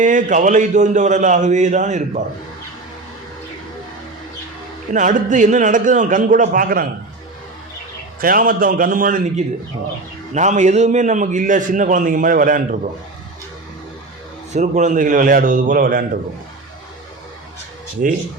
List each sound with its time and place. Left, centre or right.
0.0 s a man's voice: right
4.9 s a man's voice: right
8.2 s a man's voice: right
14.5 s a man's voice: right
18.0 s a man's voice: right